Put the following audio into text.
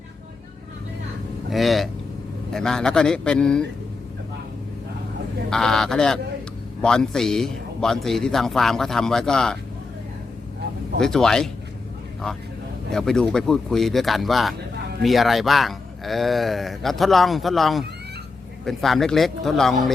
นี่ เห็นไหมแล้วก็นี้เป็น เขาเรียก บอนสีบอนสีที่ทางฟาร์มเขาทำไว้ก็ สวยๆ เนาะเดี๋ยวไปดูไปพูดคุยด้วยกันว่ามีอะไรบ้าง เออ ก็ทดลอง เป็นฟาร์มเล็ก ๆ ทดลอง